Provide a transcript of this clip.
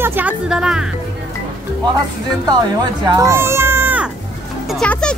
要夹子的啦！哇，他时间到也会夹。对呀，夹这。